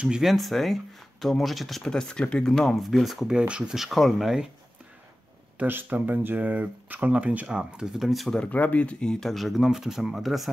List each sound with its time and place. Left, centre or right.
0.2 s speech: centre
2.7 s speech: centre
3.3 s speech: centre
3.7 s speech: centre
5.6 s speech: right; by 8.3 s centre
8.5 s speech: left
9.3 s speech: centre